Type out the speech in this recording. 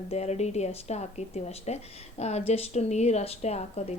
ಎರಡು ಹಿಡಿ ಅಷ್ಟೇ ಹಾಕಿರ್ತೀವಿ ಅಷ್ಟೇ. ಜಸ್ಟ್ ನೀರು ಅಷ್ಟೇ ಹಾಕೋದಿಲ್ಲ.